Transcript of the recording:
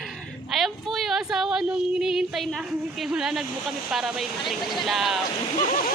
Ayan po yung asawa nung hinihintay namin. Kaya wala nagbo kami para may libreng ulam.